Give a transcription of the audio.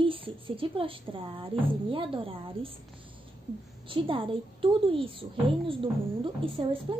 Disse: se te prostrares e me adorares, te darei tudo isso, reinos do mundo e seu esplendor.